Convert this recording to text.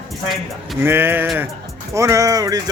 이상입니다. 네. 오늘 우리.